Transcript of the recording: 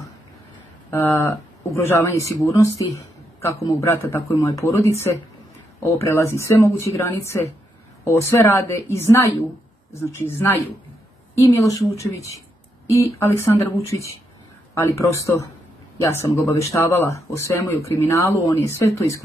Ugrožavanje sigurnosti, kako mog brata, tako i moje porodice. Ovo prelazi sve moguće granice, ovo sve rade i znaju, znači znaju i Miloš Vučević i Aleksandar Vučić, ali prosto ja sam ga obaveštavala o svemu i o kriminalu, on je sve to isključio.